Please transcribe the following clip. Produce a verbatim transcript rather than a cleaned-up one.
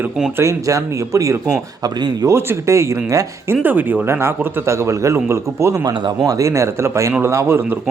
இருக்கும், train journey எப்படி இருக்கும் அப்படின்னு யோசிச்சுக்கிட்டே இருங்க. இந்த வீடியோவில் நான் கொடுத்த தகவல்கள் உங்களுக்கு போதுமானதாகவும் அதே நேரத்தில் பயனுள்ளதாகவும் இருந்திருக்கும்.